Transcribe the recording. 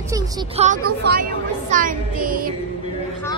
Watching Chicago Fire with Santi.